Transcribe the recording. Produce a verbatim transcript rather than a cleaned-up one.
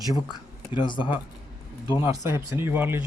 Cıvık biraz daha donarsa hepsini yuvarlayacağım.